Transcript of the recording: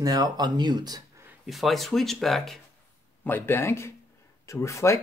Now on mute. If I switch back my bank to reflect.